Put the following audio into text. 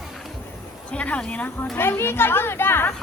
ขออนุญาตทำแบบนี้นะเพราะ แล้วพี่ก็ยืดได้